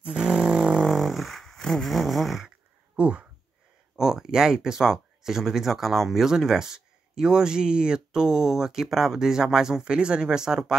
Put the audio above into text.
Oh, e aí, pessoal, sejam bem-vindos ao canal Meus Universos. E hoje eu tô aqui pra desejar mais um feliz aniversário para